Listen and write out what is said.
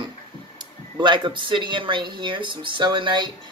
Black obsidian right here, some selenite.